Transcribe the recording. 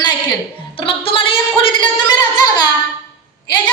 नाही खेळ. तर मग तुम्हाला एक खोली दिली, तुम्ही राहताल का?